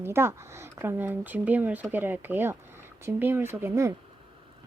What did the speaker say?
그러면 준비물 소개를 할게요. 준비물 소개는